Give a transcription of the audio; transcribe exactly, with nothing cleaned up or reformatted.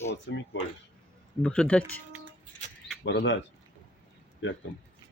О, це мій коріш. Бородач. Бородач. Як там?